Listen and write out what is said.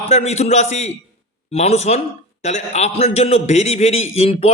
আপনার মিথুন রাশি মানুষ হন, তাহলে আপনার জন্য ভেরি ভেরি।